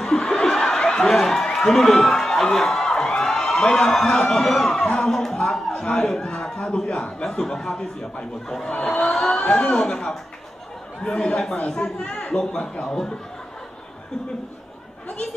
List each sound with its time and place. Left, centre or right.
0.0 s speech: centre
9.4 s a man's voice: left